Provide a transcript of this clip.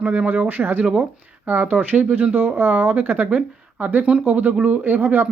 আপনাদের মাঝে অবশ্যই হাজির হবো। তো সেই পর্যন্ত অপেক্ষা থাকবেন। আর দেখুন কবুতরগুলো এভাবে।